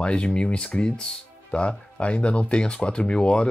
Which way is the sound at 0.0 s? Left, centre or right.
Left.